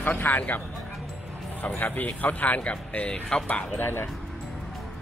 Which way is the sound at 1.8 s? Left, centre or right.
Left.